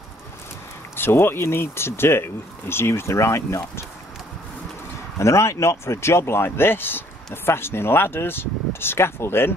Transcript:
So what you need to do is use the right knot. And the right knot for a job like this, of fastening ladders to scaffolding,